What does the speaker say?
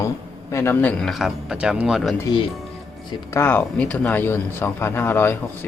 แม่น้ำหนึ่งนะครับ ประจำงวดวันที่ 19 มิถุนายน